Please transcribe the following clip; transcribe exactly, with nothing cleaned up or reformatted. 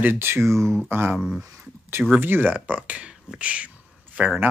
To, um, to review that book, which fair enough.